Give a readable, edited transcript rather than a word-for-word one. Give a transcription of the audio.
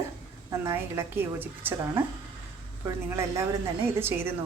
നന്നായി ഇളക്കി യോജിപ്പിച്ചതാണ്. അപ്പോൾ നിങ്ങളെല്ലാവരും തന്നെ ഇത് ചെയ്ത് നോക്കുക.